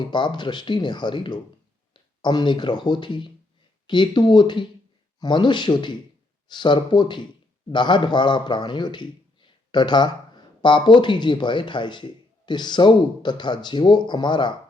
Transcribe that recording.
પાપ દ્રષ્ટિને હરી લો. અમને ગ્રહોથી, કેતુઓથી, મનુષ્યોથી, સર્પોથી, દાઢવાળા પ્રાણીઓથી તથા પાપોથી જે ભય થાય છે તે સૌ તથા જેઓ અમારા